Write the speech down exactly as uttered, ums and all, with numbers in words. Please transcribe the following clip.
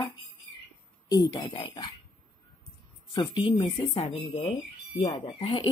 Eight आ जाएगा। Fifteen में से सेवन गए, ये आ जाता है।